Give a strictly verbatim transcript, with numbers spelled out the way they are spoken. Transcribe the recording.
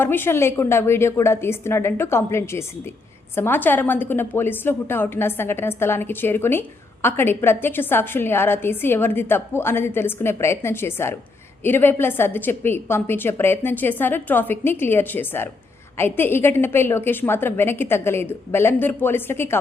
Permission లేకుండా video కూడా తీస్తున్నాడంటూ complaint చేసింది. సమాచారం అందుకున్న పోలీసులు హుటాహుటిన సంఘటన స్థలానికి చేరుకుని అక్కడి ప్రత్యక్ష సాక్షుల్ని ఆరా తీసి ఎవరిది తప్పు అన్నది తెలుసుకునే ప్రయత్నం చేశారు. ఇరువైపులా సర్ది చెప్పి పంపించే ప్రయత్నం చేశారు. ట్రాఫిక్ ని క్లియర్ చేశారు. అయితే ఈ ఘటనపై లోకేష్ మాత్రం వెనక్కి తగ్గలేదు. బెల్లందూర్ పోలీసులకి.